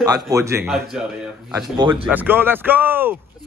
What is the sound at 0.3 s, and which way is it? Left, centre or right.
A man's voice, centre.